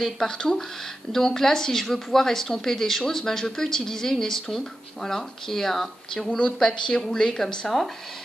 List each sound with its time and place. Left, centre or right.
0.0 s a woman's voice: centre